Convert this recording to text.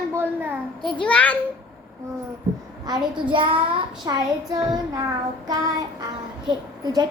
बोल ना. KG 1. हो. आणि तुझ्या शाळेचं नाव काय आहे? तुझ्या?